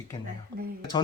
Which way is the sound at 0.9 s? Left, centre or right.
Centre.